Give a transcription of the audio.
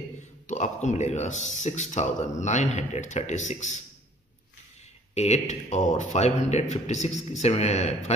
तो आपको मिलेगा 6936। 8 और 556